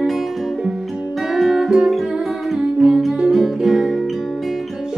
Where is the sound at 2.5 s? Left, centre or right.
Centre.